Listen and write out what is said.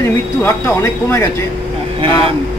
মৃত্যুর হারটা অনেক কমে গেছে। হ্যাঁ।